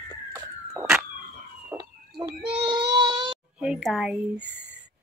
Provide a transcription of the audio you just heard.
Hey guys.